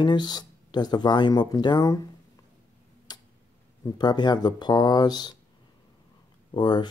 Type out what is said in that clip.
Minus, that's the volume up and down. You probably have the pause, or